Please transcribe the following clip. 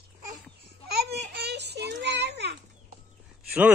Şuna.